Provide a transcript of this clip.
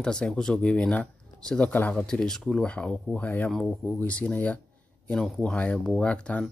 Intaas ayaan kusoo geebeynaa. Sidoo kale Haqabtire School waxa uu kuu hayaa ama uu ku ogeysiinayaa inuu kuu hayo buugaagtan.